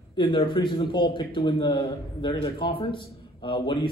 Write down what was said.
In their preseason poll, picked to win their conference. What do you